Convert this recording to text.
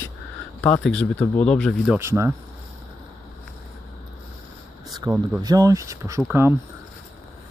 Patyk, żeby to było dobrze widoczne. Skąd go wziąć? Poszukam.